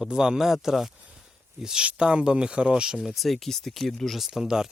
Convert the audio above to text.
По 2 метра, із штамбами хорошими. Це якісь такі дуже стандартні.